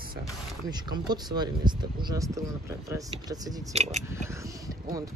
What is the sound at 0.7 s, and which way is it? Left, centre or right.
Speech, centre.